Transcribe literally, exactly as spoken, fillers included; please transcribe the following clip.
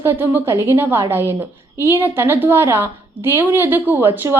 కలిగిన వాడాయెను. ఈయన తన ద్వారా దేవుని యొద్దకు వచ్చు.